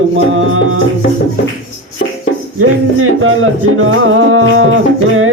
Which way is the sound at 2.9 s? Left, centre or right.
Right.